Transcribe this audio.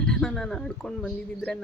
ನಾನು ಆಡ್ಕೊಂಡು ಬಂದಿದ್ದಿದ್ರೆ.